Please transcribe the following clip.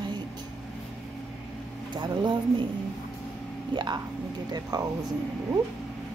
Gotta love me. Yeah, let me get that pose in. Whoop.